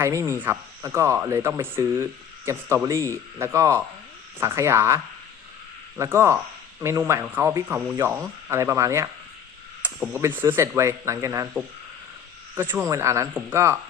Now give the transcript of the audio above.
ทยไม่มีครับ แล้วก็เลยต้องไปซื้อแจมสตรอเบอรี่ แล้วก็สังขยา แล้วก็เมนูใหม่ของเขาพริกเผาหมูหยองอะไรประมาณเนี้ย ผมก็ไปซื้อเสร็จไว้หลังจากนั้นปุ๊บ ก็ช่วงเวลานั้นผมก็